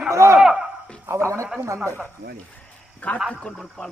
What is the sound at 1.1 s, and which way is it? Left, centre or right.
Speech, right.